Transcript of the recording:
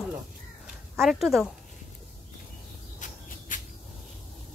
আর একটু দাও।